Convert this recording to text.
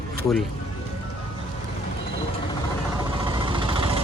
फुल.